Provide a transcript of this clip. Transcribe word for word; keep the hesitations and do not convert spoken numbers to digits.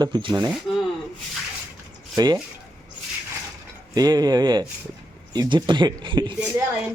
పిచ్చినానే. ఏ ఏ ఏ ఏ ఇది చెప్పే. నీకు తెలియాలా?